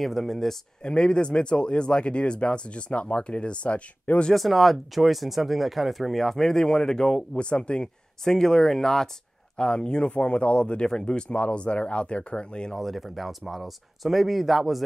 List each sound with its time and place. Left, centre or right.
0.0 s speech: centre
0.8 s speech: left
4.3 s speech: centre; by 7.9 s left
8.2 s speech: centre
9.6 s speech: left
11.2 s speech: left
12.7 s speech: centre